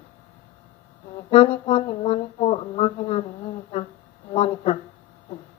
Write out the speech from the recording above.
Mekaniko ni Monico ang makina ni Monica.